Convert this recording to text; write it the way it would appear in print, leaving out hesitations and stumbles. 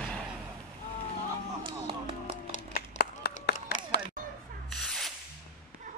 Was für ein.